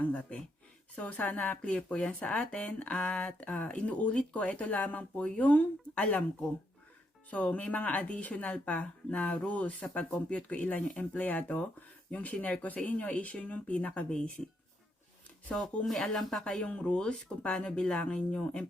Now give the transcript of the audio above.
Tanggapin. So, sana clear po yan sa atin at inuulit ko, ito lamang po yung alam ko. So, may mga additional pa na rules sa pag-compute ko ilan yung empleyado. Yung shinare ko sa inyo is yun yung pinaka-basic. So, kung may alam pa kayong rules kung paano bilangin yung